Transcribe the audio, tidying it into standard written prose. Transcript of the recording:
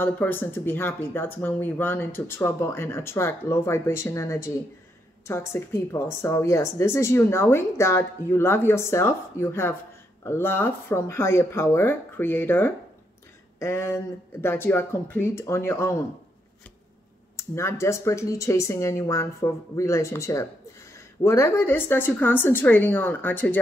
Person to be happy. That's when we run into trouble and attract low vibration energy, toxic people. So yes, this is you knowing that you love yourself, you have love from higher power, creator, and that you are complete on your own, not desperately chasing anyone for relationship. Whatever it is that you're concentrating on at your